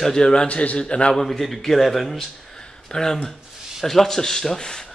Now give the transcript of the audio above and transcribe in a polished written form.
I Did a Rant is an album we did with Gil Evans, but there's lots of stuff.